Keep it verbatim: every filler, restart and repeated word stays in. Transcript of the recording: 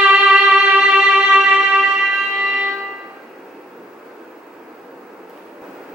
(no speech)